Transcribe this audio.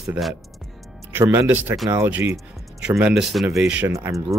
To that. Tremendous technology, tremendous innovation. I'm